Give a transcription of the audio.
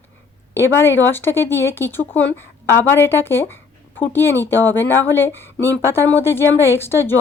এবার এই রসটাকে দিয়ে কিছুক্ষণ আবার এটাকে ফুটিয়ে নিতে হবে, না হলে নিম পাতার মধ্যে যে আমরা এক্সট্রা জল।